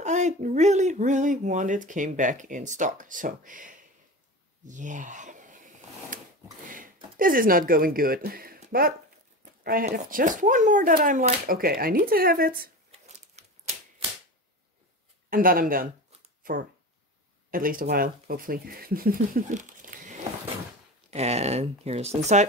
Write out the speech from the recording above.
I really, really wanted came back in stock. So yeah, this is not going good, but I have just one more that I'm like, okay, I need to have it. And then I'm done for at least a while, hopefully. And here's inside.